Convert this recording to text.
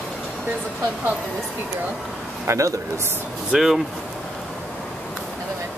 There's a club called the Whiskey Girl. I know there is. Zoom. Another way.